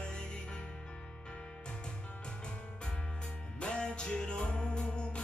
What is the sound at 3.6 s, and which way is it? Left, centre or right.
Music, left.